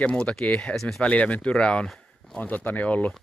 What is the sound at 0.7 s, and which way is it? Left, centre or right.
Speech, centre.